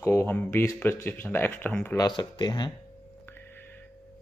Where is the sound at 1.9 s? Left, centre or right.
Left.